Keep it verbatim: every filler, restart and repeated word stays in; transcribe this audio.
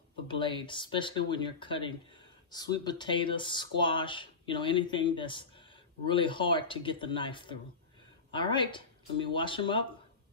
the blade, especially when you're cutting sweet potatoes, squash, you know, anything that's really hard to get the knife through. All right, let me wash them up.